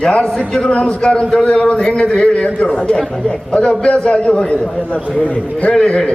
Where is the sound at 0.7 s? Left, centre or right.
Left.